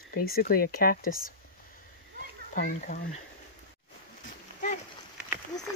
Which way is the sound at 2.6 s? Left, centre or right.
Left.